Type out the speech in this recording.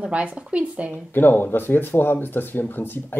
The Rise of Queensdale. Genau, und was wir jetzt vorhaben, ist, dass wir im Prinzip